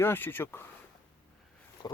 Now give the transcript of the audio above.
Ящичок.